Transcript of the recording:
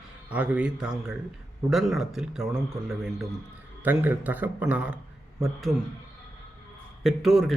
ஆகவே தாங்கள் உடல் நலத்தில் கவனம் கொள்ள வேண்டும். தங்கள் தகப்பனார் மற்றும் பெற்றோர்கள்.